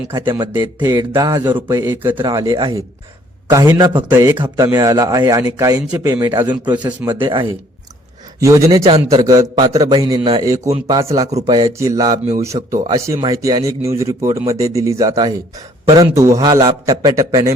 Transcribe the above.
खात्यामध्ये थेट 10,000 रुपये एकत्र आले आहेत. काहींना फक्त एक हप्ता मिळाला आहे आणि काहींचे पेमेंट अजून प्रोसेसमध्ये आहे. योजनेच्या अंतर्गत पात्र बहिणींना एकूण 5 लाख रुपयाची लाभ मिळू शकतो, अशी माहिती अनेक न्यूज रिपोर्टमध्ये दिली जात आहे. परंतु हा लाभ टप्प्याटप्प्याने.